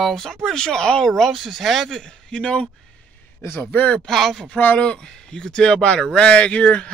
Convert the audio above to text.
So I'm pretty sure all Rosses have it, you know. It's a very powerful product. You can tell by the rag here.